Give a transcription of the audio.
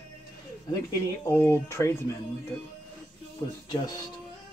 I think any old tradesman that was just